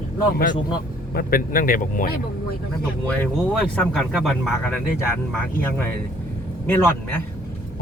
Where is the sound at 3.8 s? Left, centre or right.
Centre.